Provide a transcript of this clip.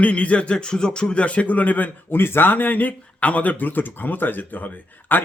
উনি নিজের যে সুযোগ সুবিধা সেগুলো নেবেন, উনি যা নেয় নিক, আমাদের দ্রুত ক্ষমতায় যেতে হবে। আর